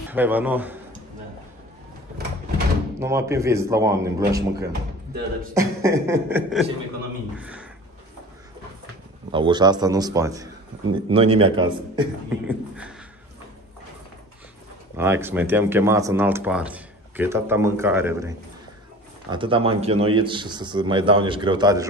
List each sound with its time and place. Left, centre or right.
0.1 s speech: centre
3.0 s a man's voice: centre
9.3 s a man's voice: centre
15.0 s a man's voice: centre
19.3 s a man's voice: centre